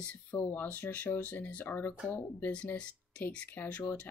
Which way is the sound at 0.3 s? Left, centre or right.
Left.